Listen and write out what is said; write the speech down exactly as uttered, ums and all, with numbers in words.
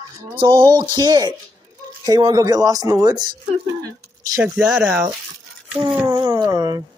It's a whole kit. Hey, you wanna go get lost in the woods? Check that out. Oh.